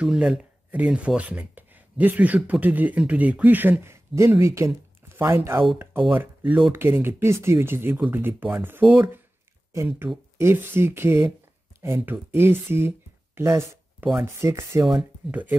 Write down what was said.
Longitudinal reinforcement. This we should put it into the equation, then we can find out our load carrying capacity, which is equal to the 0.4 into FCK into AC plus 0.67 into.